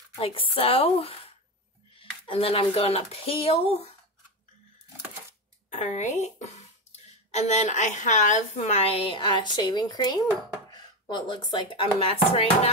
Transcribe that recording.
Like so. And then I'm going to peel. All right. And then I have my shaving cream, what looks like a mess right now.